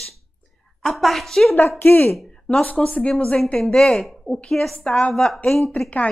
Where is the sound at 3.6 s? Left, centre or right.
Centre.